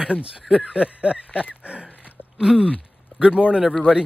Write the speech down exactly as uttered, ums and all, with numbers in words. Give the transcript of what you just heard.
Good morning, everybody.